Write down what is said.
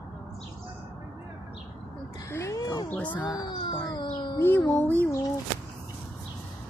Kaupo sa park. Wiwo, wiwo.